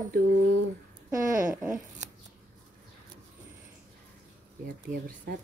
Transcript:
Tuh. Biar dia bersatu.